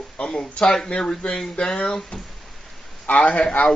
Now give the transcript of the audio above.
I'm gonna tighten everything down. I